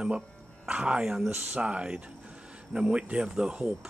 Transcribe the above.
I'm up high on this side, and I'm waiting to have the whole